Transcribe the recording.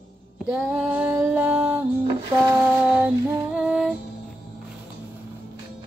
Dalang panay.